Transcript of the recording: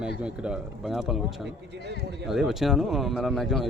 Maximum ఇక్కడ బంగారుపాలెం వచ్చాను. అదే వచ్చినాను మళ్ళీ మ్యాక్సిమం.